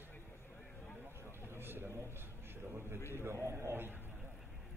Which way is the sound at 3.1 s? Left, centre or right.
Right.